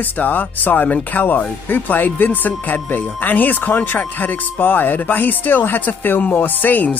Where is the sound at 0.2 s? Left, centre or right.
Left.